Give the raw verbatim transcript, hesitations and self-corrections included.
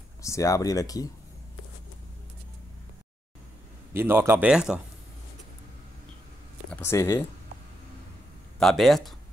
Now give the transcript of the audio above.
Você abre ele aqui. Binóculo aberto, ó. Dá pra você ver. Tá aberto.